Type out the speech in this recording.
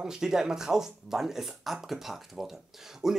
Steht ja immer drauf, wann es abgepackt wurde. Und